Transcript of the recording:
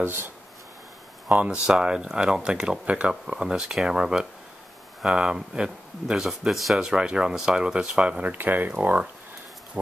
On the side, I don't think it'll pick up on this camera, but it says right here on the side whether it's 500K or